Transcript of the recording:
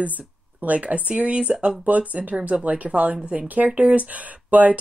Is like a series of books in terms of like you're following the same characters, but